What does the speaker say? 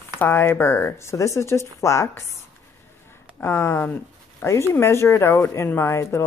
Fiber. So this is just flax. I usually measure it out in my little